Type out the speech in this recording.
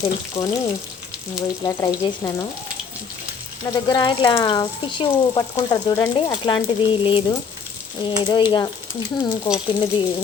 తెలుసుకొని ఇంగో ఇట్లా ట్రై చేసినాను. నా దగ్గర ఇట్లా ఫిష్ పట్టుకుంటారు చూడండి, అట్లాంటిది లేదు. ఏదో ఇక ఇంకో పిన్నుది.